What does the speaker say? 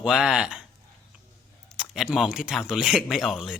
ว่า แอดมองทิศทางตัวเลขไม่ออกเลย